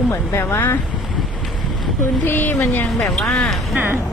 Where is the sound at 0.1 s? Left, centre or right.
Left.